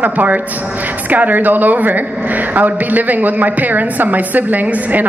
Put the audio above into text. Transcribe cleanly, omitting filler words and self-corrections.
Apart, scattered all over. I would be living with my parents and my siblings in